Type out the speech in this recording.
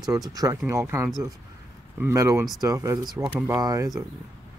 So it's attracting all kinds of metal and stuff as it's walking by. As it